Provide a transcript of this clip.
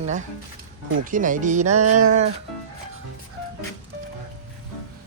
นะ ผูกที่ไหนดีนะ